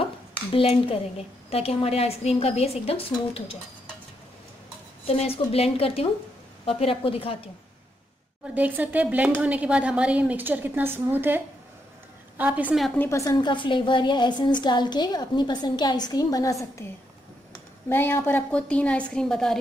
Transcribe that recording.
Blend करेंगे ताकि हमारे आइसक्रीम का बेस एकदम स्मूथ हो जाए। तो मैं इसको ब्लेंड करती हूँ और फिर आपको दिखाती हूँ। और देख सकते हैं ब्लेंड होने के बाद हमारे ये मिक्सचर कितना स्मूथ है। आप इसमें अपनी पसंद का फ्लेवर या एसेंस डाल के अपनी पसंद के आइसक्रीम बना सकते हैं। मैं यहाँ पर आपको 3 आइसक्रीम बता रही हूँ।